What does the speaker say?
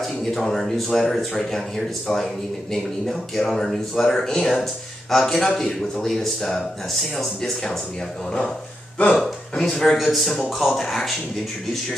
You can get on our newsletter. It's right down here. Just fill out your name and email. Get on our newsletter and get updated with the latest sales and discounts that we have going on. Boom. I mean, it's a very good, simple call to action. You've introduced